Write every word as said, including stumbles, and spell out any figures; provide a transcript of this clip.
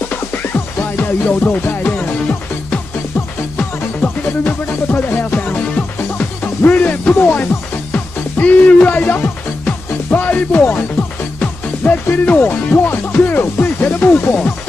By now you don't know by now. Rocking every river, I'ma tear the house down. Rhythm, come on. E-Rider, Body boy. Let's get it on. One, two, three, get a move on.